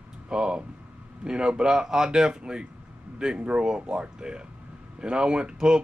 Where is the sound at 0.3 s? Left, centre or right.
Centre.